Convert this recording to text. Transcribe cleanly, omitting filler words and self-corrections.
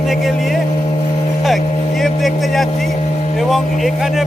के लिए কেভ দেখতে যাচ্ছি এবং এখানে।